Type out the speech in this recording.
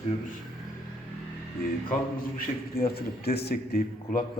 Diyoruz. Kalıbımızı bu şekilde yatırıp destekleyip kulaklar.